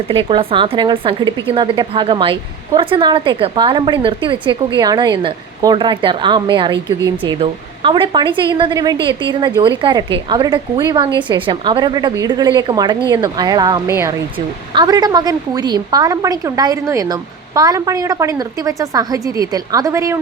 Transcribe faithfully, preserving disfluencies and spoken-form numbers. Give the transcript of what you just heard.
ത്തിലേക്കുള്ള സാധനങ്ങൾ സംഘടിപ്പിക്കുന്നതിന്റെ ഭാഗമായി കുറച്ചു നാളത്തേക്ക് പാലം പണി നിർത്തിവെച്ചേക്കുകയാണ് എന്ന് കോൺട്രാക്ടർ ആ അമ്മയെ അറിയിക്കുകയും ചെയ്തു. അവിടെ പണി ചെയ്യുന്നതിന് വേണ്ടി എത്തിയിരുന്ന ജോലിക്കാരൊക്കെ അവരുടെ കൂലി വാങ്ങിയ ശേഷം അവരവരുടെ വീടുകളിലേക്ക് മടങ്ങിയെന്നും അയാൾ ആ അമ്മയെ അറിയിച്ചു. അവരുടെ മകൻ കൂരിയും പാലം പണിക്കുണ്ടായിരുന്നു എന്നും പാലം പണിയുടെ പണി നിർത്തിവെച്ച സാഹചര്യത്തിൽ അതുവരെ.